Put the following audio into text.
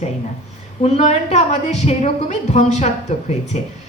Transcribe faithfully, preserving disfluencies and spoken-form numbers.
চাই না। উন্নয়নটা আমাদের সেই রকমই ধ্বংসাত্মক হয়েছে।